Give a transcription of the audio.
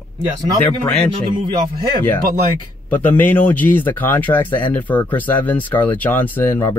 Yeah, so now they're gonna make another movie off of him. Yeah. But like, but the main OGs, the contracts that ended for Chris Evans, Scarlett Johansson, Robert